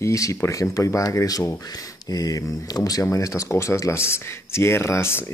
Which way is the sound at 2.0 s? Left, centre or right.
Left.